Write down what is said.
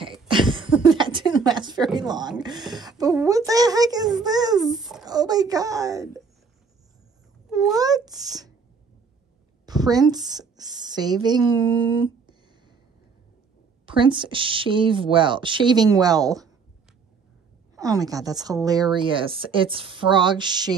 Okay, that didn't last very long. But what the heck is this? Oh my God. What? Prince Shaving Well. Shaving Well. Oh my God, that's hilarious. It's frog.